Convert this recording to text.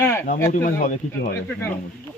না, মোটি মাছ হবে, কিছু হবে মোটামুটি।